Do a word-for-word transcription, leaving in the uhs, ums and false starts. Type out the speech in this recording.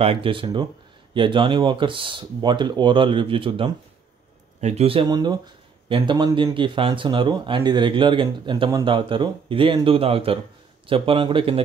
Pack చేసిండు. ఇక Johnnie Walker's bottle overall review చూద్దాం. ఇది చూసే ముందు ఎంతమంది దీనికి ఫ్యాన్స్ ఉన్నారు అండ్ ఇది రెగ్యులర్గా ఎంత ఎంతమంది తాగుతారు, ఇదే ఎందుకు తాగుతారు చెప్పాలనుకుంటే కింద.